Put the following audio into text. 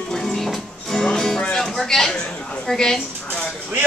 So we're good? We're good? We